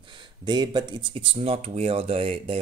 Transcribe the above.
there, but it's not where they